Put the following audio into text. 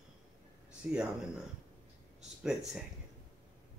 See y'all in a split second.